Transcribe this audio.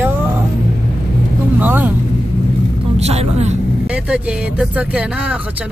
Không nó không sai luôn nè. Tôi chỉ tôi cho cái nó.